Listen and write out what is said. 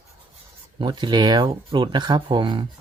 งวดที่แล้วหลุดนะครับผม